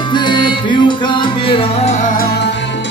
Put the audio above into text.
Più cambierà.